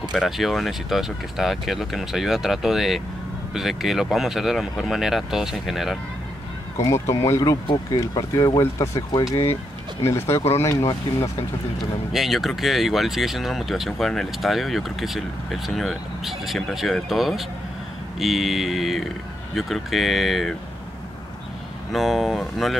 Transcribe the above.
Recuperaciones y todo eso que es lo que nos ayuda. Trato de que lo podamos hacer de la mejor manera todos en general. ¿Cómo tomó el grupo que el partido de vuelta se juegue en el Estadio Corona y no aquí en las canchas de entrenamiento? Bien, yo creo que igual sigue siendo una motivación jugar en el estadio. Yo creo que es el sueño de siempre ha sido de todos. Y yo creo que no le